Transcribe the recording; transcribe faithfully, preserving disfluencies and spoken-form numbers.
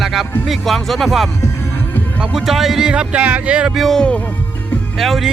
แล้วครับมีกล่องสดมาพร้อม ขอบคุณจอยดีครับจาก เอ ดับเบิลยู แอล ดี.